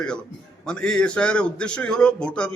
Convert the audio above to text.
গেল। মানে এই এসআইআর এর উদ্দেশ্যই হলো ভোটার।